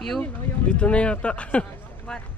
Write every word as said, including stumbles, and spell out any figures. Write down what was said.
You? Dito na yata. What?